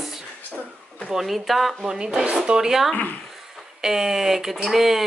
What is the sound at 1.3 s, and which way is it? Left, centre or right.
Speech, centre.